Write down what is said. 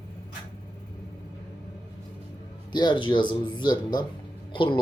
Diğer cihazımız üzerinden kurulum.